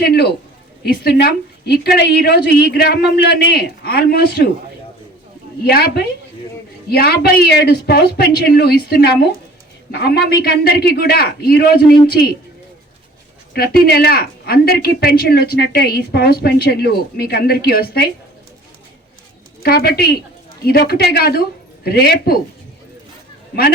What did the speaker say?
పెన్షన్లు ఇస్తున్నాం. ఇక్కడ ఈరోజు ఈ గ్రామంలోనే ఆల్మోస్ట్ 57 స్పౌస్ పెన్షన్లు ఇస్తున్నాము. అమ్మ, మీకు అందరికీ కూడా ఈ రోజు నుంచి ప్రతి నెల అందరికీ పెన్షన్లు వచ్చినట్టే ఈ స్పౌస్ పెన్షన్లు మీకు అందరికీ వస్తాయి. కాబట్టి ఇదొకటే కాదు, రేపు మన